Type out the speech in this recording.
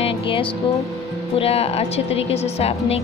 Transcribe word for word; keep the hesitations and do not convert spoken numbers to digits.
Gas को पूरा अच्छे तरीके से साफ नहीं।